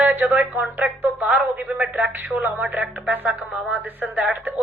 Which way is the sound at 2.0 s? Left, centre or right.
Right.